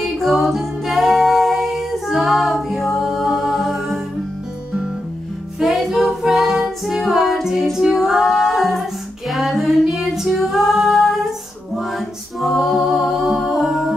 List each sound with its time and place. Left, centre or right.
0.0 s a capella: centre
5.6 s music: centre
7.7 s a capella: centre
9.3 s music: centre
12.4 s a capella: centre